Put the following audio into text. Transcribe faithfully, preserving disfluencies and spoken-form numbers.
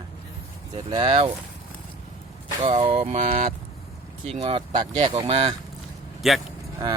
เสร็จแล้ว ก็เอามา ขี้งอตักแยกออกมา แยก อ่า